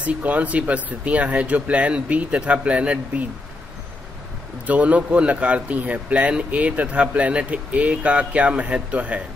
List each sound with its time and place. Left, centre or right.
0.0 s speech: right
4.6 s speech: right